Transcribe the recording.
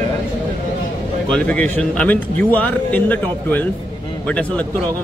Qualification, I mean, you are in the top 12, but ऐसा लग तो रहा होगा।